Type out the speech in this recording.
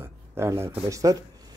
Değerli arkadaşlar.